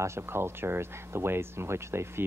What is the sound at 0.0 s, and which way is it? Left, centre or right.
Speech, right.